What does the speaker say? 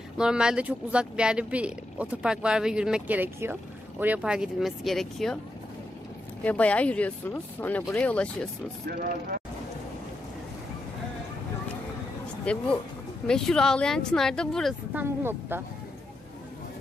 Normalde çok uzak bir yerde bir otopark var ve yürümek gerekiyor. Oraya park edilmesi gerekiyor. Ve bayağı yürüyorsunuz. Sonra buraya ulaşıyorsunuz. İşte bu meşhur ağlayan çınar da burası. Tam bu nokta.